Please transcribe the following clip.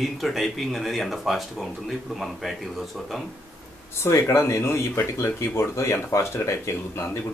దీంతో టైపింగ్ అనేది ఎంత ఫాస్ట్గా ఉంటుంది ఇప్పుడు మనం ప్రాక్టికల్గా చూద్దాం. సో ఇక్కడ నేను ఈ పర్టికులర్ కీబోర్డ్తో ఎంత ఫాస్ట్గా టైప్ చేయగలుగుతున్నాను ఇప్పుడు.